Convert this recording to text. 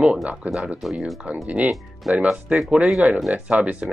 もなくなるという感じになります。で、これ以外のね、サービスの